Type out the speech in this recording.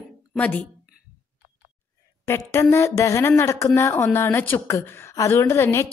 മതി. പെട്ടെന്ന് ദഹനം നടക്കുന്ന ഒന്നാണ് ചുക്ക്. അതുകൊണ്ട് തന്നെ.